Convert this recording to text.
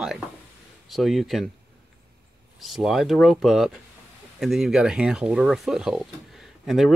So you can slide the rope up, and then you've got a handhold or a foothold. And they